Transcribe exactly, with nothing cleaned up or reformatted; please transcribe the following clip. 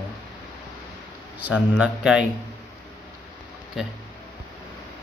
xanh lá cây. Ok.